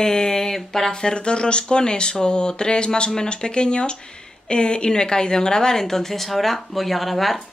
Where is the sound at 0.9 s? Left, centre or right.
Left.